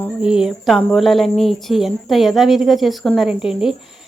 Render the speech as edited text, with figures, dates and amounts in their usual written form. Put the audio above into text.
ఈ తాంబూలాలన్నీ ఇచ్చి ఎంత యథావిధిగా చేసుకున్నారంటే అండి.